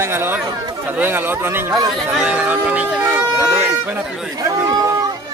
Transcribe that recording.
Saluden a los otros niños. Saluden a los otros niños. Saluden.